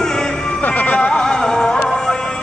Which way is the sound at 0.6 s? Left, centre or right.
Left.